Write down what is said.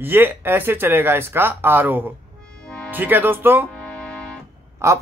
ये ऐसे चलेगा इसका आरोह। ठीक है दोस्तों, आप।